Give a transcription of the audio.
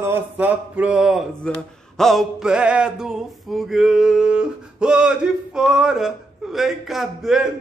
Nossa prosa ao pé do fogão, ou de fora, vem cá.